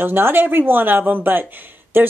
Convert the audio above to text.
Not every one of them, but there's